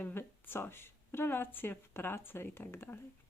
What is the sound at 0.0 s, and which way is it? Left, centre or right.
Speech, left.